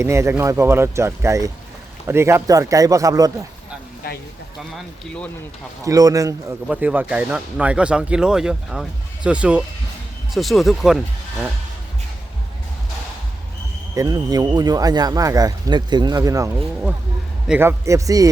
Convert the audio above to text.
แน่จักหน่อยเพราะว่ารถจอดไกลสวัสดีครับจอดไกลบ่ครับรถ อันไกลอยู่จ้ะประมาณกิโลหนึ่งครับ กิโลหนึ่งเออก็บ่ถือว่าไกลเนาะหน่อยก็2 กิโลอยู่เอาสู้ๆสู้ๆทุกคนนะ เห็นหิวอุญุอาญะมากอะนึกถึงนะพี่น้องโอ้ นี่ครับ FC.